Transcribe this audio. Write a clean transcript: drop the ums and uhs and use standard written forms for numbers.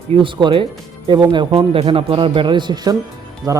Use করে। এবং এখন দেখেন আপনারা ব্যাটারি সেকশন, যারা।